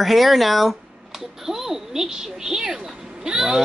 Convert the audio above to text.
Hair now. The comb makes your hair look nice.